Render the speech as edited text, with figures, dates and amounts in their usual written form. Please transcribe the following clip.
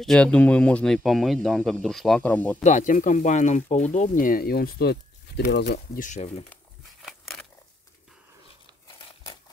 Я думаю, можно и помыть, да, он как друшлаг работает. Да, тем комбайном поудобнее, и он стоит в 3 раза дешевле.